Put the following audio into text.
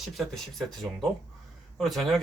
10세트, 10세트 정도. 그리고 저녁에.